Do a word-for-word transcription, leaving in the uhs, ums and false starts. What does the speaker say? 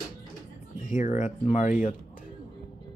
Here at Marriott.